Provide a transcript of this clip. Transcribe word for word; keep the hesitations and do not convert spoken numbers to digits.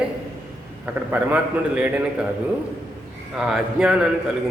అక్కడ పరమాత్ముడు లేడని కాదు, ఆ అజ్ఞానాన్ని తొలగించ.